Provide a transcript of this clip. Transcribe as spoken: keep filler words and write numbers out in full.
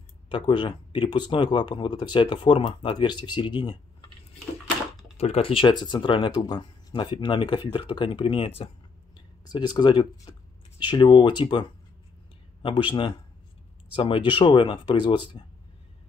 Такой же перепускной клапан. Вот эта вся эта форма, отверстие в середине. Только отличается центральная туба. На, на микрофильтрах такая не применяется. Кстати сказать, вот щелевого типа обычно самая дешевая она в производстве.